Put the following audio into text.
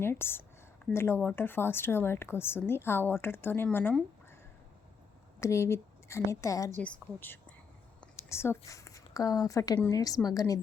Minutes అందులో water ఫాస్ట్గా బయటకు వస్తుంది. ఆ వాటర్తోనే మనం గ్రేవీ అనేది తయారు చేసుకోవచ్చు. సో ఒక 10 మినిట్స్ మగ్గనిద్దాం.